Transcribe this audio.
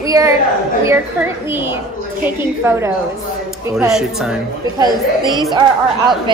We are currently taking photos Photo shoot time. Because these are our outfits.